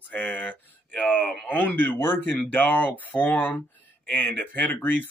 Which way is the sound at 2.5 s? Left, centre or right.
Left.